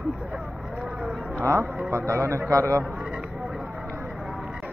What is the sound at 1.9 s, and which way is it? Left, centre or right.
Speech, right.